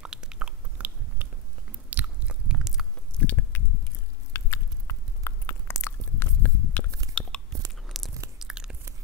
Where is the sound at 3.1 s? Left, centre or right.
Centre.